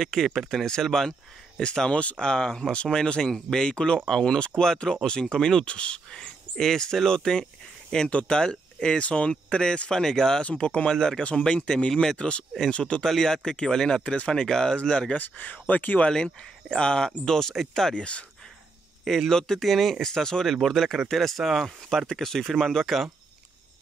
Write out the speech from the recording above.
Que pertenece al BAN. Estamos a más o menos en vehículo a unos 4 o 5 minutos. Este lote en total son 3 fanegadas un poco más largas, son 20.000 metros en su totalidad, que equivalen a 3 fanegadas largas o equivalen a 2 hectáreas. El lote está sobre el borde de la carretera, esta parte que estoy firmando acá.